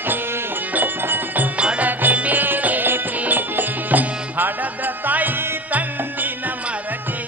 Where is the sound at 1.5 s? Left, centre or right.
Right.